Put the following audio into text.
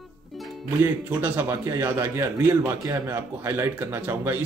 मुझे एक छोटा सा वाकया याद आ गया, रियल वाकया है, मैं आपको हाईलाइट करना चाहूंगा।